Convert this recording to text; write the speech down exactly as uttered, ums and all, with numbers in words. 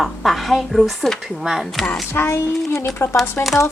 แต่ให้รู้สึกถึงมันจะใช้ Unipurpose Window.